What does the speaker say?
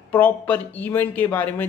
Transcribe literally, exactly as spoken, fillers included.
Proper event के बारे में।